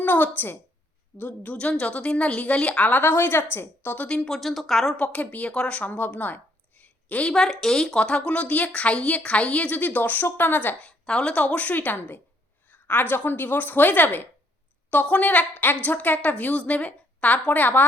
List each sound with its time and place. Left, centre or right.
0.0 s a woman's voice: left
3.0 s a woman's voice: left
4.0 s a woman's voice: centre
4.4 s speech: centre
4.9 s speech: centre
7.3 s a woman's voice: centre; by 10.8 s left
10.8 s a woman's voice: centre